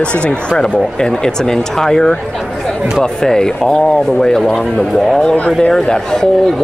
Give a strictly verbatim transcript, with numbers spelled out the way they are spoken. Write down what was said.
This is incredible, and it's an entire buffet all the way along the wall over there. That whole